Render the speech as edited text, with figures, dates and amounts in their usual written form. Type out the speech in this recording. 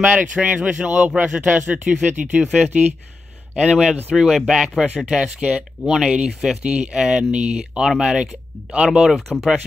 Automatic transmission oil pressure tester, 250, 250. And then we have the three-way back pressure test kit, 180, 50, and the automatic automotive compression.